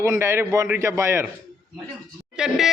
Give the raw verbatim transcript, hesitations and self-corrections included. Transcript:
Direct बाउंड्रीच्या बाहेर. चड्डी.